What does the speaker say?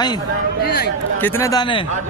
कितने दाने?